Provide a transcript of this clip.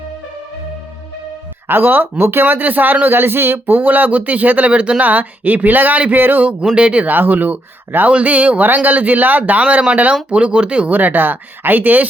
అగో ముఖ్యమంత్రి సారును కలిసి పువ్వుల గుత్తి చేతులు పెడుతున్న ఈ పిల్లగాని పేరు గుండేటి రాహుల్. రాహుల్ది వరంగల్ జిల్లా దామెర మండలం పులుకుర్తి ఊరట. అయితే.